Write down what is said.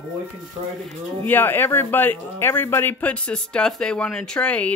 Boy can trade a girl. Yeah, everybody puts the stuff they want to trade.